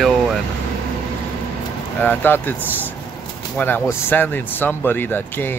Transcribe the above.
And I thought it's when I was sending somebody that came.